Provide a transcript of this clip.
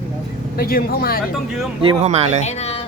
ไปยืมเข้ามา มันต้องยืม ยืมเข้ามาเลย ไถนา